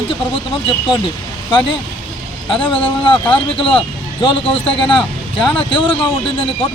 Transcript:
మంచి ప్రభుత్వం అని చెప్పుకోండి. కానీ అదేవిధంగా కార్మికుల జోలుకు వస్తే కన్నా చాలా తీవ్రంగా ఉంటుందని.